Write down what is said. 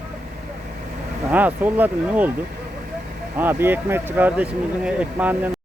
Ha, solladım, ne oldu? Ha, bir ekmekçi kardeşimizin ekmeğinden.